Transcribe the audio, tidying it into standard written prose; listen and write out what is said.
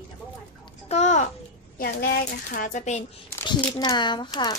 ก็อย่างแรกนะคะจะเป็นพีชน้ำค่ะ